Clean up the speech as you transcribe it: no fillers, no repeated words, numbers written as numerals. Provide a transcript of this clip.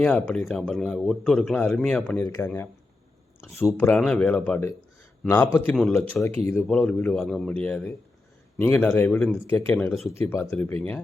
பண்ணியிருக்காங்க பாருங்களேன். ஒட்டுவருக்கெலாம் அருமையாக பண்ணியிருக்காங்க. சூப்பரான வேலைப்பாடு. 43 லட்ச ரூபாய்க்கு இது போல் ஒரு வீடு வாங்க முடியாது. நீங்கள் நிறைய வீடு இந்த கேகே நகரை சுற்றி பார்த்துருப்பீங்க.